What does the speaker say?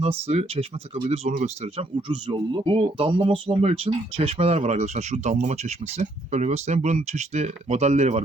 Nasıl çeşme takabiliriz onu göstereceğim. Ucuz yollu. Bu damlama sulama için çeşmeler var arkadaşlar. Şu damlama çeşmesi. Böyle göstereyim. Bunun çeşitli modelleri var.